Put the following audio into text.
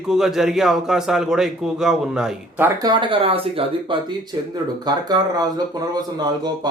ఎక్కువగా జరిగే అవకాశాలు కూడా ఎక్కువగా ఉన్నాయి. కర్కాటక రాశికి అధిపతి చంద్రుడు. కర్కాటక రాశిలో పునర్వసు 4వ.